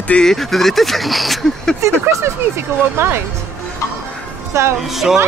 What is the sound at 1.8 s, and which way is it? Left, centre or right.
Speech, right.